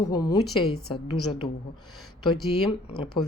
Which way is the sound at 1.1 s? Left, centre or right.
Left.